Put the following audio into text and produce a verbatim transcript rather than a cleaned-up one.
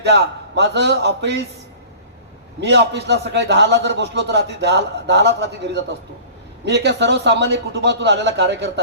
द्या. माझं ऑफिस, मी ऑफिसला सकाळी दहाला जर बसलो तर रात्री दहा दहालाच रात्री घरी जात असतो. मी एका सर्वसामान्य कुटुंबातून आलेला कार्यकर्ता.